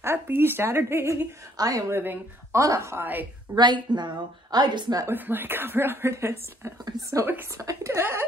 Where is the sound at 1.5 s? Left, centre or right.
Right.